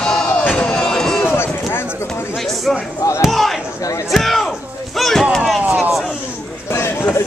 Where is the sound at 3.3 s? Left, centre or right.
Centre.